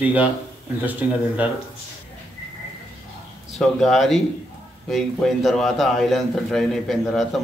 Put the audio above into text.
ఇంట్రెస్టింగ్గా తింటారు. సో గారి వేగిపోయిన తర్వాత, ఆయిల్ అంతా డ్రైన్ అయిపోయిన తర్వాత.